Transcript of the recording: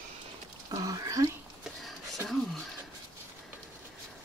Alright, so.